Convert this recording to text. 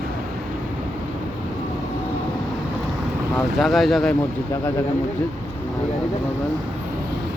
আর জায়গায় জায়গায় মসজিদ, জায়গায় জায়গায় মসজিদ। বলা যায়।